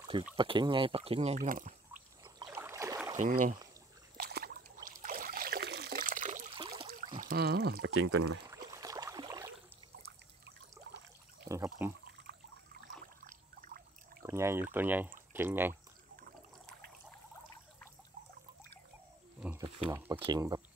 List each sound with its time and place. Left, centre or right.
0.1 s speech: centre
2.3 s boat: centre
3.2 s speech: right
4.2 s rowboat: right
4.8 s trickle: right
7.2 s speech: right
8.1 s speech: right
8.5 s rowboat: centre
11.4 s speech: centre
12.3 s trickle: right
13.2 s rowboat: right
14.2 s speech: centre
19.4 s a sound: centre
19.9 s speech: centre